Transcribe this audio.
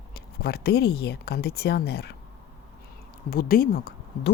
В квартирі є кондиціонер. Будинок.